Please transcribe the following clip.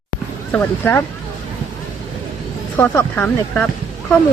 สวัสดีครับ ขอสอบถามหน่อยครับ ข้อมูล